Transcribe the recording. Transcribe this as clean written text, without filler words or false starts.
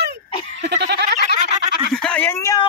Ayan nga.